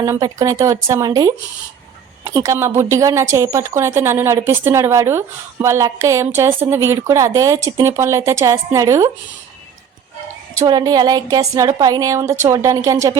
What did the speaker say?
దండం పెట్టుకుని అయితే వచ్చామండి. ఇంకా మా బుడ్డిగా నా చేయి పట్టుకుని అయితే నన్ను నడిపిస్తున్నాడు వాడు. వాళ్ళ అక్క ఏం చేస్తుందో వీడు కూడా అదే చిత్తిని పనులు అయితే చేస్తున్నాడు. చూడండి ఎలా ఎక్కేస్తున్నాడు, పైన ఏముందో చూడడానికి అని చెప్పి.